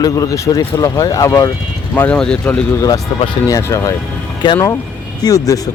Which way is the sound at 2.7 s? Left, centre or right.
Left.